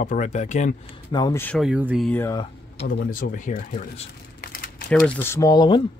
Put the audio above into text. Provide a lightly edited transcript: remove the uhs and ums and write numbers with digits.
Pop it right back in. Now let me show you the other one that's over here. Here it is. Here is the smaller one.